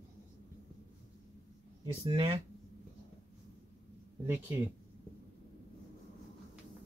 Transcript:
किसने लिखी?